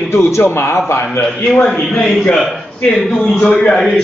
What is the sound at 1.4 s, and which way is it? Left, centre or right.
Speech, left.